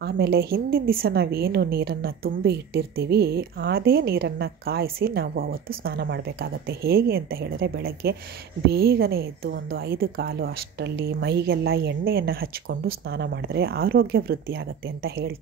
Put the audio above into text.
ಆಮೇಲೆ ಹಿಂದಿನ ದಿವಸ ನಾವೇನು ನೀರನ್ನು ತುಂಬಿ ಇಟ್ಟಿರ್ತೀವಿ, ಅದೇ ನೀರನ್ನು ಕಾಯಿಸಿ ನಾವು ಅವತ್ತು ಸ್ನಾನ ಮಾಡಬೇಕಾಗತ್ತೆ. ಹೇಗೆ ಅಂತ ಹೇಳಿದ್ರೆ, ಬೆಳಗ್ಗೆ ಬೇಗನೆ ಎದ್ದು ಒಂದು 5:15 ಅಷ್ಟರಲ್ಲಿ ಮೈಗೆಲ್ಲ ಎಣ್ಣೆಯನ್ನು ಹಚ್ಕೊಂಡು ಸ್ನಾನ ಮಾಡಿದ್ರೆ ಆರೋಗ್ಯ ವೃದ್ಧಿ ಆಗುತ್ತೆ ಅಂತ ಹೇಳ್ತಾರೆ.